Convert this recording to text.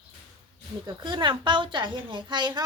นี่ก็คือน้ำเปล่าจ้ะเฮ็ดให้ไข่เฮา